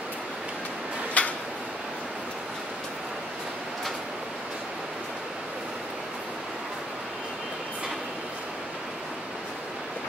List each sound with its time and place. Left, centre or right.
1.2 s tick-tock: left